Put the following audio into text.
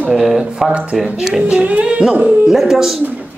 Fakty święci. Now, let us